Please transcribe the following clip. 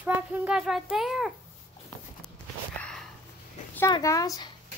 Raccoon guy's right there. Sorry, guys.